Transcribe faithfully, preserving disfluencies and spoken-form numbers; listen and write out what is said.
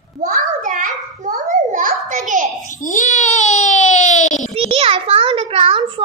Wow, Dad, Mom will love the gift. Yay! See, I found a crown for